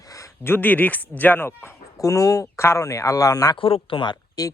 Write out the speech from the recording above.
যদি রিস্কজনক কোনো কারণে আল্লাহ না করুক তোমার এই।